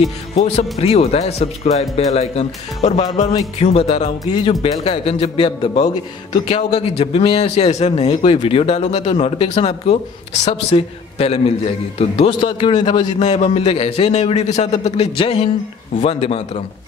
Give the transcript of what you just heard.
वो सब फ्री होता है, subscribe, bell icon. और बार बार मैं क्यों बता रहा हूँ कि ये जो बेल का आइकन जब भी आप दबाओगे तो क्या होगा कि जब भी मैं ऐसे ऐसा नए कोई वीडियो डालूंगा तो नोटिफिकेशन आपको सबसे पहले मिल जाएगी। तो दोस्तों आज के वीडियो में था बस इतना ही। अब हम मिलते हैं ऐसे ही नए वीडियो के साथ, तब तक के लिए जय हिंद, वंदे मातरम।